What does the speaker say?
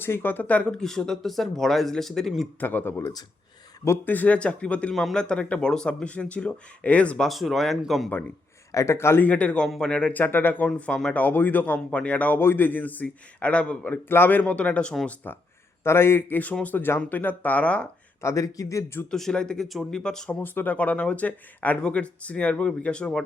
সেই কথা। তার কারণ কৃষ্ণ দত্ত স্যার ভরা এজলাসে দাঁড়িয়ে মিথ্যা কথা বলেছেন। 32,000 চাকরি বাতিল মামলায় তার একটা বড় সাবমিশন ছিল S Basu Roy and company, একটা কালীঘাটের কোম্পানি, একটা chartered account farm, একটা অবৈধ কোম্পানি, একটা অবৈধ এজেন্সি, একটা ক্লাবের মতন একটা সংস্থা। তারা এই সমস্ত জানতোই না। তারা তাদের কি দিয়ে জুতো সেলাই থেকে চণ্ডীপাঠ সমস্তটা করানো হয়েছে। Advocate, senior advocate বিকাশ।